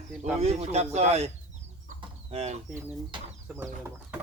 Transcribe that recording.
บ่มีผู้จับซอย แม่น ตีนนั้นเสมอกันบ่?